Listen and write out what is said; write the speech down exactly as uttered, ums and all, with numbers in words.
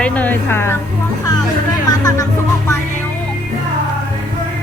เนยทา น้ำท่วมค่ะช่วยด้วยมาตักน้ำซุปออกไปเร็ว